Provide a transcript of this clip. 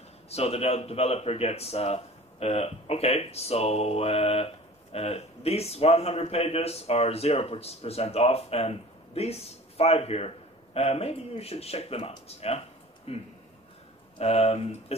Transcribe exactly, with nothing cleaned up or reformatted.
So the de- developer gets, uh, uh, okay, so uh, uh, these one hundred pages are zero percent off, and these five here, uh, maybe you should check them out, yeah? Hmm. Um, is